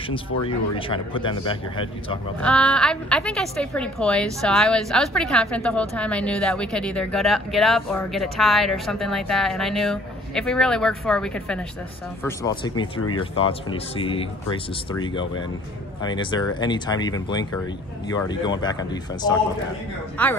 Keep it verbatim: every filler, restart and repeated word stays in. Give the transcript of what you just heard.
For you, or are you trying to put that in the back of your head? Can you talk about that? Uh, I, I think I stayed pretty poised, so I was I was pretty confident the whole time. I knew that we could either get up, get up or get it tied or something like that, and I knew if we really worked for it, we could finish this. So first of all, take me through your thoughts when you see Grace's three go in. I mean, is there any time to even blink, or are you already going back on defense? Talk about that. I